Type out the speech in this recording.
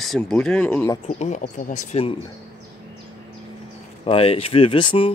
Bisschen buddeln und mal gucken, ob wir was finden. Weil ich will wissen,